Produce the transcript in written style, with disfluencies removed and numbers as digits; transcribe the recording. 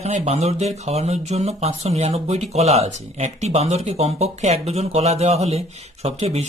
বাঁদরদের খাওয়ানোর জন্য 599টি কলা আছে। একটি বাঁদরকে কমপক্ষে এক ডজন কলা দেওয়া হলে সবচেয়ে বেশি।